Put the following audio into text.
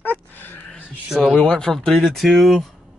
So we went from 3 to 2.